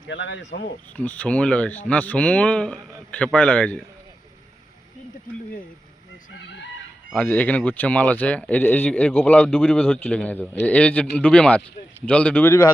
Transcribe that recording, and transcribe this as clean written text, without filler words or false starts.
সময় লাগাইছে না, সময় খেপায় লাগাইছে। আজ এখানে গুচ্ছে মাল আছে। এই গোপলা ডুবে ডুবে ধরছিল এখানে। তো এই যে ডুবে মাছ জল দিয়ে ডুবে ডুবে।